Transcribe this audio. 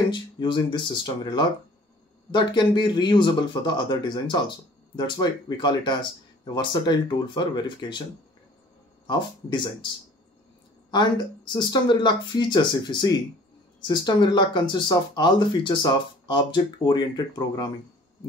Using this SystemVerilog that can be reusable for the other designs also. That's why we call it as a versatile tool for verification of designs. And SystemVerilog features, if you see, SystemVerilog consists of all the features of object-oriented programming.